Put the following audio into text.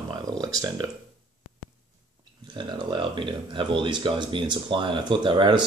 My little Xtender. And that allowed me to have all these guys be in supply. And I thought they were out of